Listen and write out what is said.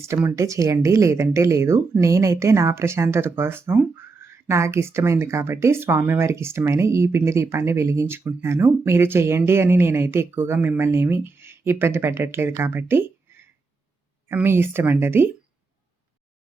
ఇష్టం ఉంటే చేయండి, లేదంటే లేదు. నేనైతే నా ప్రశాంతత కోసం నాకు ఇష్టమైంది కాబట్టి స్వామివారికి ఇష్టమైన ఈ పిండి దీపాన్ని వెలిగించుకుంటున్నాను. మీరు చేయండి అని నేనైతే ఎక్కువగా మిమ్మల్ని ఏమి ఇబ్బంది పెట్టట్లేదు కాబట్టి మీ ఇష్టం అండి అది.